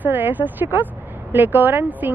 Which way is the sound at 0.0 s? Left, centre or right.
Right.